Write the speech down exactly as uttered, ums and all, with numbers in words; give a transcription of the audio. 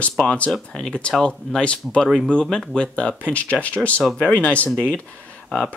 Responsive, and you could tell nice buttery movement with a pinch gesture, so very nice indeed. Uh,